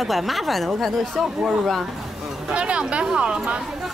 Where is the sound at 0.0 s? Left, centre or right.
Centre.